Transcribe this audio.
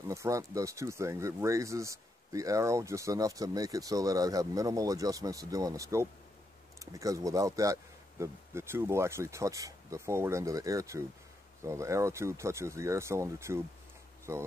In the front does two things. It raises the arrow just enough to make it so that I have minimal adjustments to do on the scope, because without that, the tube will actually touch the forward end of the air tube. So the arrow tube touches the air cylinder tube. So